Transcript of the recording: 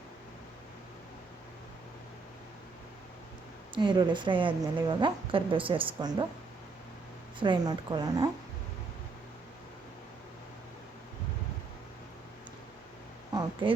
ಈರುಳ್ಳಿ ಫ್ರೈ ಆದಮೇಲೆ ಇವಾಗ ಕರಿಬೇವು ಸೇರಿಸ್ಕೊಂಡು ಫ್ರೈ ಮಾಡ್ಕೊಳ್ಳೋಣ. ಓಕೆ.